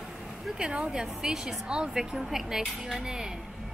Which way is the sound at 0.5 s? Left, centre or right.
Right.